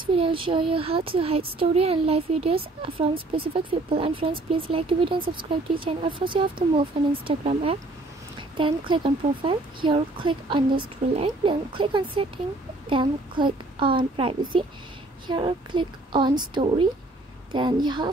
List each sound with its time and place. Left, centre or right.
0.0 s a woman's voice: centre